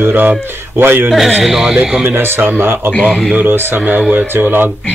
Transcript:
وينزل عليكم من السماء. الله نور السماوات والأرض.